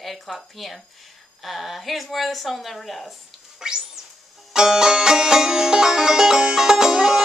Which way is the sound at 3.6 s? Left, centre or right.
Centre.